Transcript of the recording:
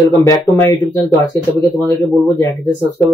Welcome back to my YouTube channel. তো আজকের টপিকে তোমাদেরকে বলবো যে 1000 সাবস্ক্রাইবার।